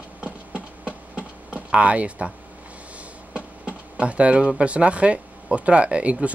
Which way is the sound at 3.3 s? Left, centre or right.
Right.